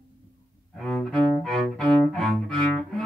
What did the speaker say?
(no speech)